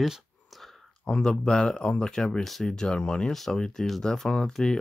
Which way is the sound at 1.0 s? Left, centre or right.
Left.